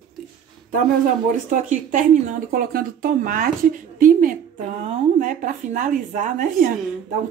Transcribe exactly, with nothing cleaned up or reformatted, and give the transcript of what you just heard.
Então, meus amores, estou aqui terminando, colocando tomate, pimentão, né? Pra finalizar, né, Rian? Sim. Dá um